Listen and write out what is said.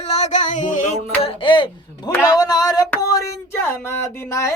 लागायचं, ए भुलवणार पोरींच्या नादी नाही.